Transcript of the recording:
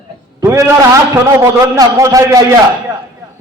2008 সনো বদরুদ্দিন আজমল সাহেব আইয়া।